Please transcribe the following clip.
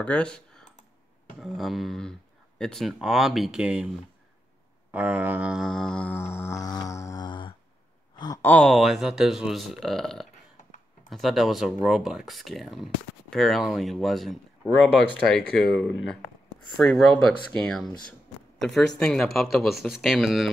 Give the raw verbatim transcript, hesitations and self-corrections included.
Progress. Um, it's an obby game. Uh, oh, I thought this was, uh, I thought that was a Robux scam. Apparently it wasn't. Robux Tycoon. Free Robux scams. The first thing that popped up was this game, and then